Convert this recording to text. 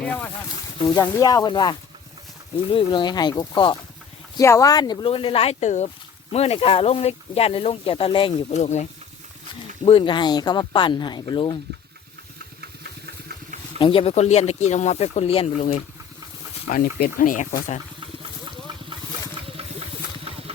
อยู่อย่างเดียวเพิ่นว่า ลุยๆ ไปลงให้กกเคาะ เกี่ยวว่านนี่ปะลุงได้หลายเติบ มื้อนี้ก็ลงได้ ย่านได้ลงเกี่ยวตอนแลงอยู่ปะลุงเอ้ย บื้นก็ให้เขามาปั่นให้ปะลุง น้องเยียเป็นคนเรียน ตะกี้น้องมอสเป็นคนเรียนปะลุงเอ้ย บ้านนี้เป็นแผนกว่าซั่น